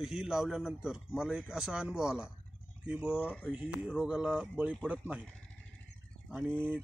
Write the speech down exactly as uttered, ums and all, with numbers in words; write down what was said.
ही लावल्यानंतर मला एक असा अनुभव आला की ब ही रोगाला बळी पडत नाही आणि.